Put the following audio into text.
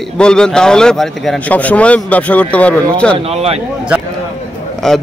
বলবেন, তাহলে সবসময় ব্যবসা করতে পারবেন, বুঝছেন?